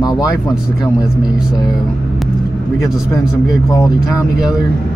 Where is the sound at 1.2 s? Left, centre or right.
Centre.